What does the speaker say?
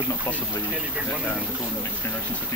Could not possibly record the next generation. So if